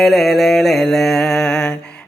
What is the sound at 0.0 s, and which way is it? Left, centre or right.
Mantra, centre.